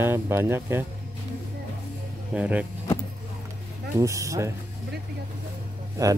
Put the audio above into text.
Banyak ya, merek dus ya.